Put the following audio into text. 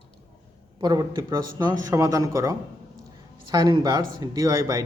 পরবর্তী প্রশ্ন সমাধান করো। Sine inverse dy by.